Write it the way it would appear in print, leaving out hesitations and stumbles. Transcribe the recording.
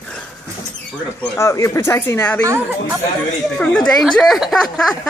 We're gonna push. Oh, you're protecting Abby from the danger.